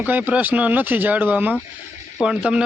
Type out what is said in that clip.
કંઈ પ્રશ્ન નથી ઝાડવામાં, પણ તમને.